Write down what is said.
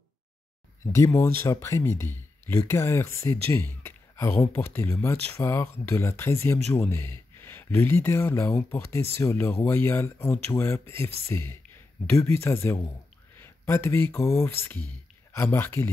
Dimanche après-midi, le KRC Genk a remporté le match phare de la 13e journée. Le leader l'a emporté sur le Royal Antwerp FC, 2-0. Patrick Kowalski a marqué les